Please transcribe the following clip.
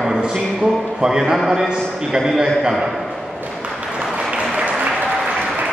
Número 5, Fabián Álvarez y Camila Escala.